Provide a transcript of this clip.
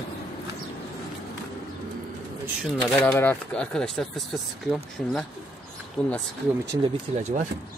Şununla beraber artık arkadaşlar fıs fıs sıkıyorum. Şununla. Bununla sıkıyorum. İçinde bit ilacı var.